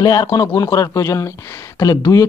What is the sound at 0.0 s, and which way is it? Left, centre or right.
A woman's voice, left.